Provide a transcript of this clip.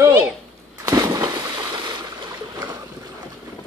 Go.